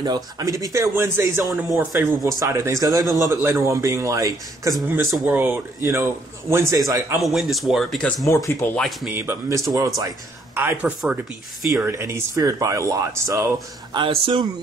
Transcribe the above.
I mean, to be fair, Wednesday's on the more favorable side of things, because I even love it later on being like, because Mr. World, you know, Wednesday's like, I'm gonna win this war because more people like me, but Mr. World's like, I prefer to be feared, and he's feared by a lot. So I assume,